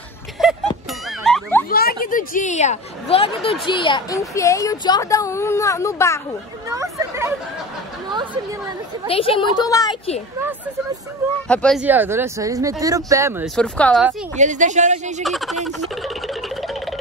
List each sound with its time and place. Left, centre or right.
0.4 s a sound: centre
0.8 s boing: centre
1.7 s a woman's voice: left; by 6.2 s centre
6.7 s chatter: centre
9.0 s a woman's voice: centre
11.4 s speech: centre
14.3 s speech: right
15.2 s a sound: centre